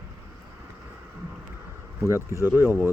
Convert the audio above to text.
Bogatki żerują.